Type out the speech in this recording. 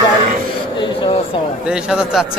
23,000 চাচ্ছে।